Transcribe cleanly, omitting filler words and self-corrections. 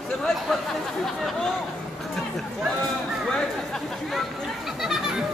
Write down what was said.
C'est vrai que votre testiculero, ouais, testicule un peu.